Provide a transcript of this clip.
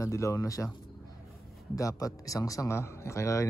Dilaw na siya. Dapat isang sanga. Kaya.